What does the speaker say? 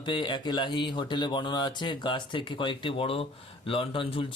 এক এলাহি হোটেলে বর্ণনা আছে, গাছ থেকে কয়েকটি বড় লণ্ঠন ঝুলছে।